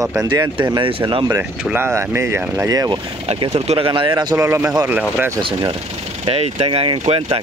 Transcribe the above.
Pendientes, me dicen, hombre, chulada, milla, me la llevo. Aquí Estructura Ganadera solo lo mejor les ofrece, señores. Hey, tengan en cuenta.